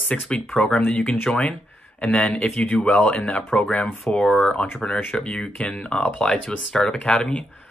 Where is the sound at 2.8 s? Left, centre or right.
Left.